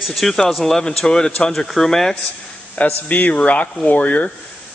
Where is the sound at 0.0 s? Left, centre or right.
Centre.